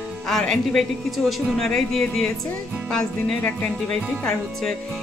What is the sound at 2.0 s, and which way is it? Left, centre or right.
Speech, centre.